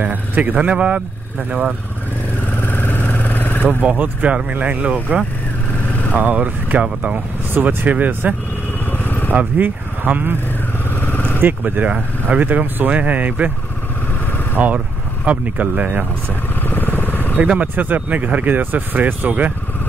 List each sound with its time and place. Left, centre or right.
0.0 s speech: right
0.6 s speech: right
2.6 s vehicle: left
3.6 s speech: right
8.9 s vehicle: left
9.3 s speech: right
11.0 s vehicle: left
11.4 s speech: right
14.6 s speech: right
16.6 s vehicle: left
17.7 s speech: right